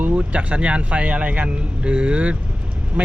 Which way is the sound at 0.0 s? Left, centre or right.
Right.